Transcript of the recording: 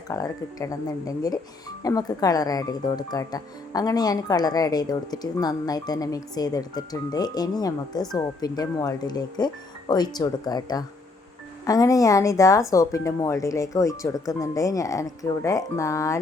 Colour കിട്ടണമെന്നുണ്ടെങ്കിൽ നമുക്ക് colour add ചെയ്ത് കൊടുക്കാം കേട്ടോ. അങ്ങനെ ഞാൻ കളർ ആഡ് ചെയ്ത് കൊടുത്തിട്ട് ഇത് നന്നായി തന്നെ മിക്സ് ചെയ്തെടുത്തിട്ടുണ്ട്. ഇനി നമുക്ക് സോപ്പിന്റെ മോൾഡിലേക്ക് ഒഴിച്ചു കൊടുക്കാം കേട്ടോ. അങ്ങനെ ഞാനിതാ സോപ്പിന്റെ മോൾഡിലേക്ക് ഒഴിച്ചു കൊടുക്കുന്നുണ്ട്. എനിക്കിവിടെ 4